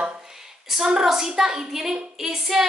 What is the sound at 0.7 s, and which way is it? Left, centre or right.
A woman's voice, centre.